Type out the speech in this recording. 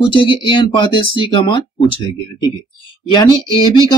पूछा गया, ए अनुपात सी का मान पूछा गया, ठीक है। यानी ए बी का।